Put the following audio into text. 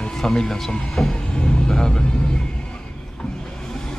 Familjen som behöver.